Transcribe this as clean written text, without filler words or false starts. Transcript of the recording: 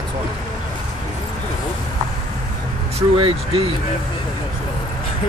True HD.